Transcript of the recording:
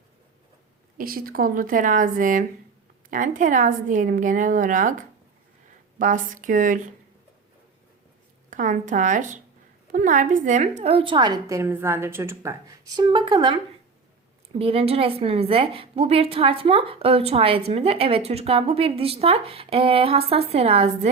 Eşit kollu terazi. Yani terazi diyelim genel olarak. Baskül, kantar. Bunlar bizim ölçü aletlerimizdendir çocuklar. Şimdi bakalım birinci resmimize. Bu bir tartma ölçü aleti midir? Evet çocuklar, bu bir dijital hassas terazidir.